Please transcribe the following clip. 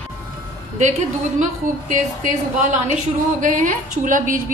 देखिए दूध में खूब तेज तेज उबाल आने शुरू हो गए हैं। चूल्हा बीच।